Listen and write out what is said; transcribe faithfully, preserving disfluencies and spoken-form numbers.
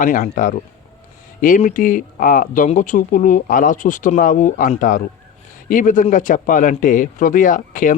అని అంటారు. ఏమిటి ఆ దొంగ చూపులు అలా చూస్తున్నావు అంటారు. ఈ విధంగా చెప్పాలంటే హృదయ కేంద్ర.